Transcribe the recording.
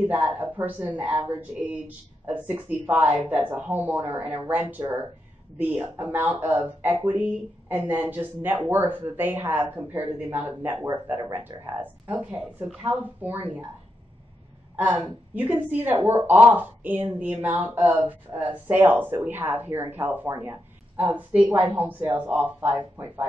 That a person in the average age of 65 that's a homeowner and a renter, the amount of equity and then just net worth that they have compared to the amount of net worth that a renter has. Okay, so California. You can see that we're off in the amount of sales that we have here in California. Statewide home sales off 5.5.